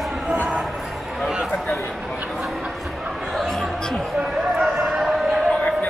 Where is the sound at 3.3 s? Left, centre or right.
Centre.